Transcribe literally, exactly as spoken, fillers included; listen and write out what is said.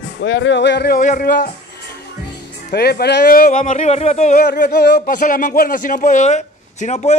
Voy arriba, voy arriba, voy arriba. Preparado, vamos arriba, arriba todo, eh, arriba todo. Pasó la mancuerna si no puedo, eh. Si no puedo.